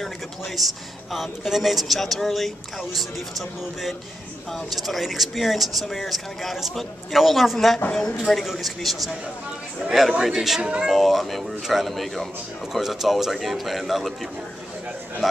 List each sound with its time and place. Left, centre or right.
0.6 s speech: centre
10.6 s speech: right
10.9 s speech: centre